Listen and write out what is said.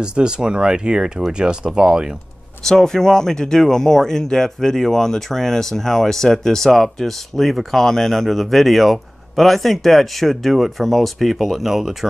Is this one right here to adjust the volume. So if you want me to do a more in-depth video on the Taranis and how I set this up, just leave a comment under the video. But I think that should do it for most people that know the Taranis.